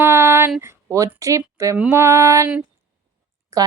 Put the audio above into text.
ஒற்றிப் பெம்மான்.